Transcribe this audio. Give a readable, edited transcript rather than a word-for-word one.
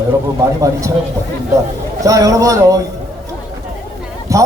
여러분 많이 많이 참여 부탁드립니다. 자, 여러분.